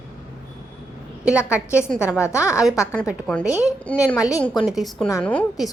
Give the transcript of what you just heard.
ఇలా కట్ చేసిన తర్వాత అవి పక్కన పెట్టుకోండి. నేను మళ్ళీ ఇంకొన్ని తీసుకున్నాను.